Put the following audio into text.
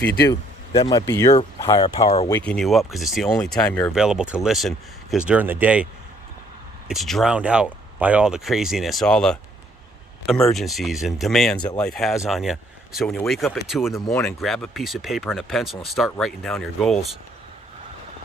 You do, that might be your higher power waking you up, because it's the only time you're available to listen, because during the day, it's drowned out by all the craziness, all the emergencies and demands that life has on you. So when you wake up at 2 in the morning, grab a piece of paper and a pencil and start writing down your goals.